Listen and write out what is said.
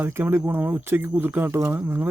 അരയ്ക്കാൻ വേണ്ടി പോകണം. നമ്മൾ ഉച്ചയ്ക്ക് കുതിർക്കാൻ ഇട്ടതാണ്. നിങ്ങൾ.